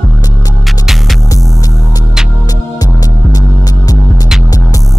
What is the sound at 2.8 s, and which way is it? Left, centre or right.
Music, centre.